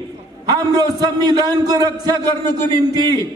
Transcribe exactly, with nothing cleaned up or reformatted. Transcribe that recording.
हाम्रो संविधानको रक्षा गर्नको निम्ति।